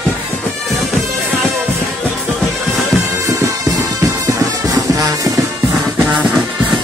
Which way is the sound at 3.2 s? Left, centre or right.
Right.